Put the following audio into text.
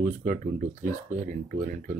2 square, 2 into 3 square into n into n.